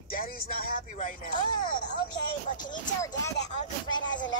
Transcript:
Daddy's not happy right now. Oh, okay, but can you tell Dad that Uncle Fred has another